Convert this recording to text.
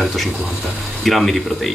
150 grammi di proteine.